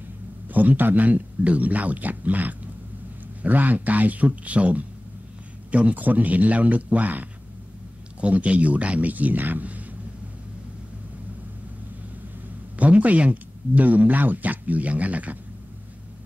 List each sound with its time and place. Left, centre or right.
0.5 s speech: right
12.7 s speech: right